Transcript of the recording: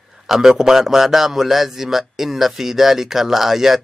Ambaye kwa mwanadamu lazima, inna fi dhalika la ayat.